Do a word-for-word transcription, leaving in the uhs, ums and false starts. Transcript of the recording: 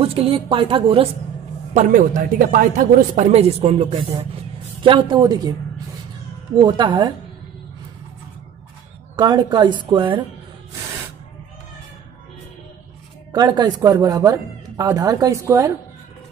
के लिए एक पाइथागोरस प्रमेय होता है, ठीक है, पाइथागोरस प्रमेय जिसको हम लोग कहते हैं। क्या होता है वो देखिए, वो होता है कर्ण का स्क्वायर, कर्ण का स्क्वायर बराबर आधार का स्क्वायर।